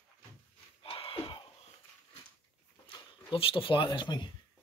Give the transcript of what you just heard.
Love stuff like this, mate.